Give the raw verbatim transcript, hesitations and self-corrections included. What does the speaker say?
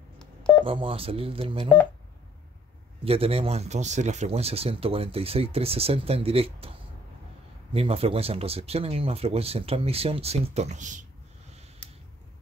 Vamos a salir del menú. Ya tenemos entonces la frecuencia ciento cuarenta y seis trescientos sesenta en directo. Misma frecuencia en recepción y misma frecuencia en transmisión, sin tonos.